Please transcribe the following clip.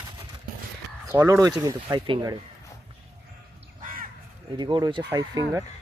ফলও রয়েছে কিন্তু 5 ফিঙ্গারে। এদিকেও রয়েছে 5 ফিঙ্গার।